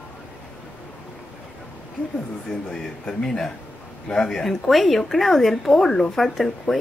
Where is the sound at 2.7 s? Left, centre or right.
Centre.